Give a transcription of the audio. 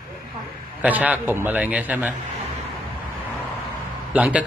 ค่ะ กระชากผมอะไรเงี้ยใช่ไหม หลังจาก